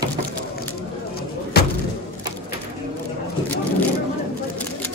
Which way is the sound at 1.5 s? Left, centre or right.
Left.